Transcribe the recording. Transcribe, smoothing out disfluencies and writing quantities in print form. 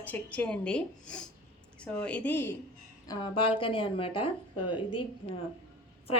Check చేయండి. So ఇది balcony అనమాట. సో ఇది.